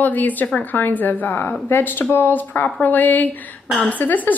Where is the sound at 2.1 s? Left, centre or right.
Left.